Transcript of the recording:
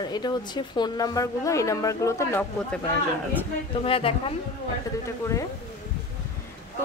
এটা হচ্ছে ফোন নাম্বারগুলো, এই নাম্বারগুলোতে নক করতে পারেন। তো ভাইয়া দেখান একটা দুইটা করে।